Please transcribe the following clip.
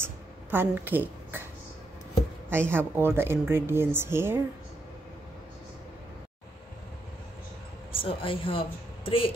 Pancake. I have all the ingredients here. So I have 3